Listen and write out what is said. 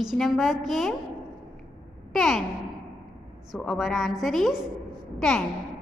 Which number came? 10. So our answer is 10.